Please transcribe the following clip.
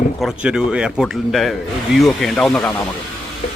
കുറച്ചൊരു എയർപോർട്ടിന്റെ വ്യൂ ഒക്കെ ഉണ്ടാവുന്ന കാണാം നമുക്ക്.